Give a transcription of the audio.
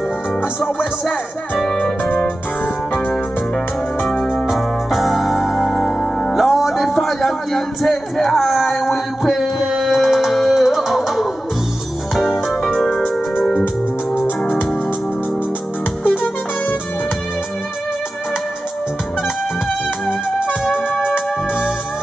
That's what we say. Lord, if I am guilty, I will pay.